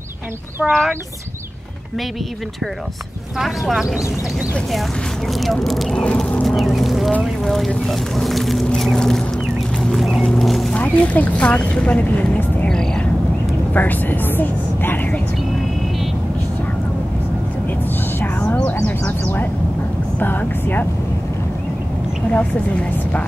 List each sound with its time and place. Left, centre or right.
0.6 s speech: centre
3.3 s speech: centre
5.3 s speech: centre
5.9 s a sound: centre
6.4 s speech: centre
9.8 s vehicle: centre
10.7 s speech: left
12.6 s a sound: centre
13.7 s speech: left
18.5 s a sound: left
18.9 s speech: left
22.3 s speech: centre